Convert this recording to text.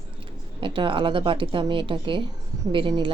একটা আলাদা বাটিতে আমি এটাকে বেড়ে নিলাম।